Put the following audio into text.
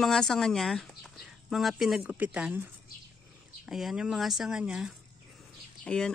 Mga sanga niya, mga pinaggupitan. Ayan yung mga sanga niya. Ayan.